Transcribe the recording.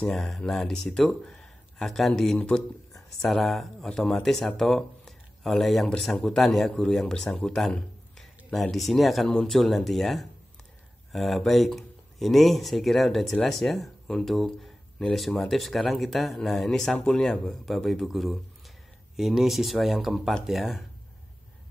Nah, di situ akan diinput secara otomatis atau oleh yang bersangkutan ya, guru yang bersangkutan. Nah, di sini akan muncul nanti ya. Baik, ini saya kira udah jelas ya untuk nilai sumatif. Sekarang kita, nah ini sampulnya Bapak Ibu guru. Ini siswa yang keempat ya.